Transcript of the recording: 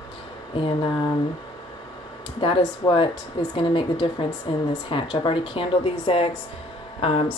And that is what is going to make the difference in this hatch. I've already candled these eggs.